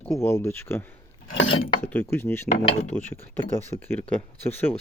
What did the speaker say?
Кувалдочка. Це той кузнечний молоточок. Така сокирка. Це все.